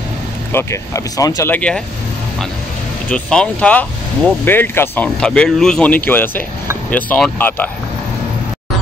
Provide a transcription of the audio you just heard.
Okay, अभी sound चला गया है आना। तो जो साउंड था वो बेल्ट का साउंड था, बेल्ट लूज़ होने की वजह से ये साउंड आता है।